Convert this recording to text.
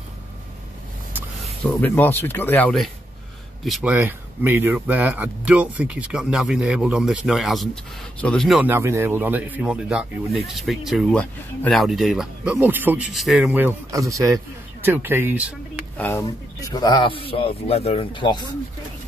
It's a little bit more, so it's got the Audi display media up there. I don't think it's got nav enabled on this. No, it hasn't. So there's no nav enabled on it. If you wanted that, you would need to speak to an Audi dealer. But multifunction steering wheel, as I say, two keys. It's got the half sort of leather and cloth.